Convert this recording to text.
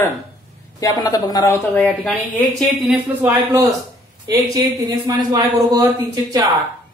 ते आपण आता बघणार आहोत. आता या ठिकाणी 1/3 x plus y plus 1/3 x minus y बरोबर 3/4.